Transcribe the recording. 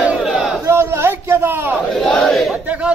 ముదిరాజుల ఐక్యత.